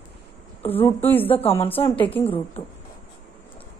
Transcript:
Root 2 is the common, so I am taking root 2.